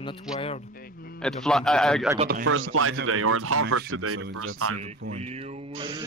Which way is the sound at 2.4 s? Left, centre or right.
Right.